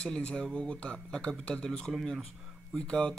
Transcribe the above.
Excelencia de Bogotá, la capital de los colombianos, ubicado.